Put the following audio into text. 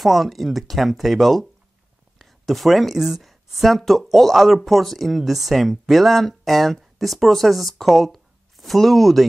Found in the CAM table. The frame is sent to all other ports in the same VLAN, and this process is called flooding.